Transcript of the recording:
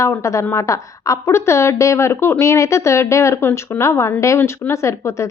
ఉంటుంది అనమాట. అప్పుడు థర్డ్ డే వరకు, నేనైతే థర్డ్ డే వరకు ఉంచుకున్నా, వన్ డే ఉంచుకున్నా సరిపోతుంది.